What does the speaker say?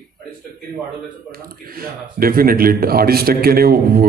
2.5 टक्क्यांनी वाढवल्याचा परिणाम किती झाला? डेफिनेटली 2.5 टक्क्याने.